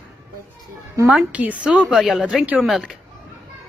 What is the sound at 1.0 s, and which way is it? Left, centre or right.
A woman's voice, centre.